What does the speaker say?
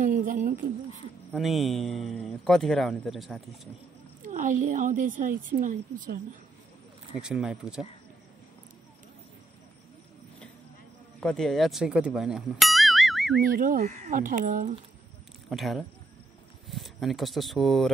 जान्नु के पर्छ। अनि कतिखेर आउने त साथी चाहिँ? अहिले आउँदैछ, एकछिनमा आइपुग्छ होला। एकछिनमा आइपुग्छ। कति याद चाहिँ कति भयो नि आफ्नो? मेरो 18। 18। अनि कस्तो स्वर।